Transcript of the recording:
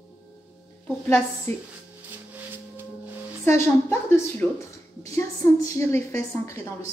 Pour placer sa jambe par-dessus l'autre, bien sentir les fesses ancrées dans le